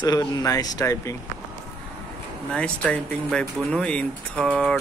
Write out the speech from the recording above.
So nice typing. Nice typing by Bunu in third.